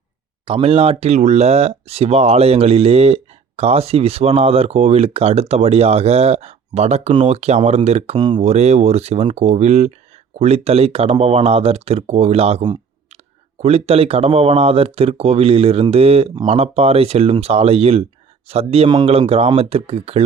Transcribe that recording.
தமிழ்நாட்டில் உள்ள சிவ ஆலயங்களிலே காசி விஸ்வநாதர் கோவிலுக்கு அடுத்தபடியாக வடக்கு நோக்கி அமர்ந்திருக்கும் ஒரே ஒரு சிவன் கோவில் குளித்தலை கடம்பவநாதர் திருக்கோவிலாகும். குளித்தலை கடம்பவநாதர் திருக்கோவிலிலிருந்து மணப்பாறை செல்லும் சாலையில் சத்தியமங்கலம் கிராமத்திற்கு.